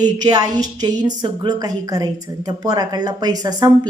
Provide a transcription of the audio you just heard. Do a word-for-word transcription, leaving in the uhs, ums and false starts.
घ्यायचे आईश चैन सगळं काही करायचं. आणि त्या पोराकडला पैसा संपला.